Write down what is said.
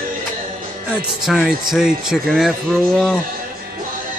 That's Tony T checking out for a while.